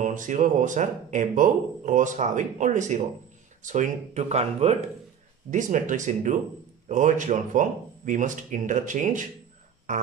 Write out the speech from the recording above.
Non-zero rows are above rows having only 0. So to convert this matrix into row echelon form, we must interchange.